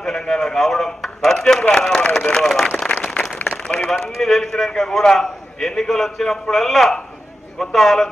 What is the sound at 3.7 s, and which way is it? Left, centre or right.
Speech, left.